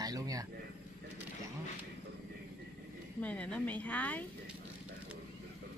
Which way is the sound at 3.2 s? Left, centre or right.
Centre.